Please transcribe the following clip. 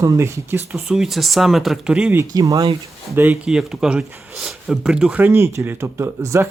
Основних, які стосуються саме тракторів, які мають деякі, як то кажуть, предохранителі, тобто.